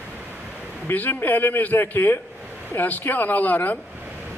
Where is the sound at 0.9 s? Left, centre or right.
Left.